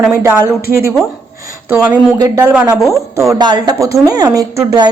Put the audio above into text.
আমি ডাল উঠিয়ে দিব। তো আমি মুগের ডাল বানাবো। তো ডালটা প্রথমে আমি একটু ড্রাই